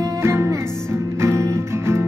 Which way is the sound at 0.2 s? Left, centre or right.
Right.